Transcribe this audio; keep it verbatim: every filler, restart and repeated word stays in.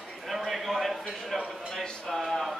And then we're gonna go ahead and finish it up with a nice uh,